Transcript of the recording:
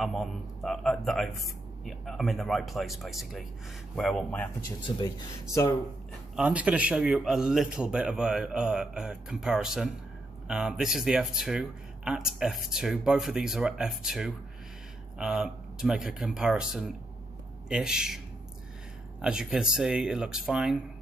I'm on, I'm in the right place, basically, where I want my aperture to be. So I'm just going to show you a little bit of a comparison. This is the f2 at f2. Both of these are at f2 to make a comparison-ish. As you can see, it looks fine.